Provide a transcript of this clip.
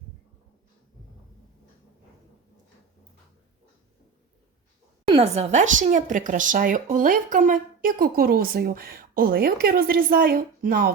На завершення прикрашаю оливками і кукурузою. Оливки розрізаю на